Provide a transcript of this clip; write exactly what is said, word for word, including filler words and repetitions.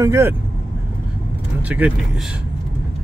Good. That's a good news.